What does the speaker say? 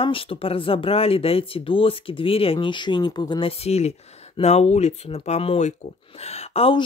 Что поразобрали, да, эти доски, двери они еще и не повыносили на улицу, на помойку. А уже